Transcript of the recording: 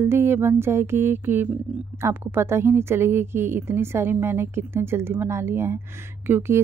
जल्दी ये बन जाएगी कि आपको पता ही नहीं चलेगी कि इतनी सारी मैंने कितने जल्दी बना लिया है, क्योंकि ये।